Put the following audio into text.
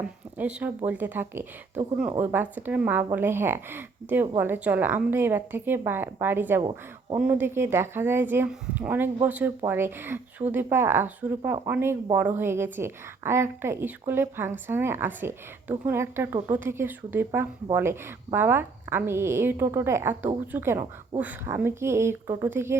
এসব বলতে থাকে। তখন ওই বাচ্চাটার মা বলে হ্যাঁ। দিয়ে বলে চলো আমরা এবার থেকে বাড়ি যাব। অন্যদিকে দেখা যায় যে অনেক বছর পরে সুদীপা আর সুরূপা অনেক বড় হয়ে গেছে আর একটা স্কুলে ফাংশানে আসে। তখন একটা টোটো থেকে সুদীপা বলে, বাবা আমি এই টোটোটা এত উঁচু কেন? উফ, আমি কি এই টোটো থেকে।